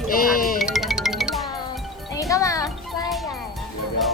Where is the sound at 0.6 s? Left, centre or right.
Centre.